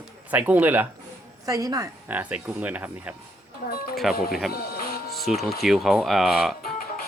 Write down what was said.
ใส่กุ้งด้วยเหรอ ใส่นิดหน่อย ใส่กุ้งด้วยนะครับนี่ครับ ครับผมนะครับ สูตรของจิวเขา